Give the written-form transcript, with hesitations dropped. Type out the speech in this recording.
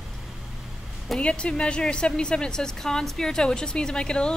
When you get to measure 77, it says con spirito, which just means it might get a little